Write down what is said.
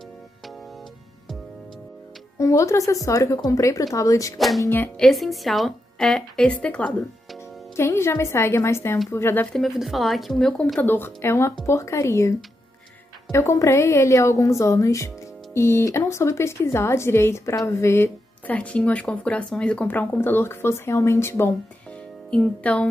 Um outro acessório que eu comprei pro tablet que pra mim é essencial é esse teclado. Quem já me segue há mais tempo já deve ter me ouvido falar que o meu computador é uma porcaria. Eu comprei ele há alguns anos e eu não soube pesquisar direito pra ver certinho as configurações e comprar um computador que fosse realmente bom. Então,